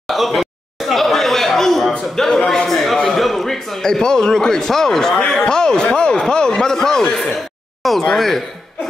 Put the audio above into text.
Up in your ass. Ooh, double ricks. Up in double ricks on your Hey, pose real quick. Pose. Pose, pose, pose, brother, pose. Pose, go ahead.